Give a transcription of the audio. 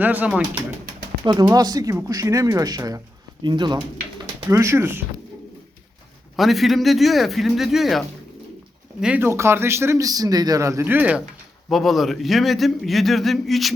Her zaman gibi. Bakın lastik gibi kuş inemiyor aşağıya. İndi lan. Görüşürüz. Hani filmde diyor ya. Neydi o, Kardeşlerim dizisindeydi herhalde diyor ya babaları. Yemedim, yedirdim, içmedim.